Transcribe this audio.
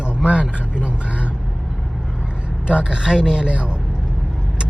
ออกมานะครับพี่น้องคะ แต่ว่าก็ไข้แน่แล้ว